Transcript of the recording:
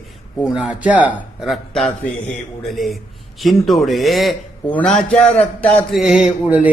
कोणाच्या रक्ताचे हे उडले शिंतोडे, कोणाच्या रक्ताचे हे उडले.